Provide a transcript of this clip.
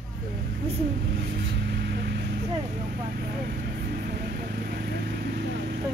Mislim, sve je.